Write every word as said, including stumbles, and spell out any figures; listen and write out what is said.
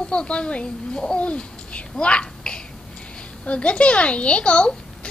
By my own truck. Well, good thing I Lego.